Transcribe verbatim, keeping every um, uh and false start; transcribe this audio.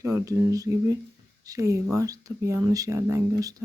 Gördüğünüz gibi şeyi var. Tabi yanlış yerden göster.